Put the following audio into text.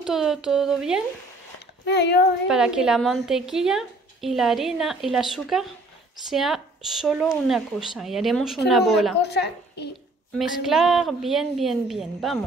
Todo, todo bien. Mira, yo, para que la mantequilla y la harina y el azúcar sea solo una cosa. Y haremos una bola. Cosa y mezclar bien, bien, bien. Vamos.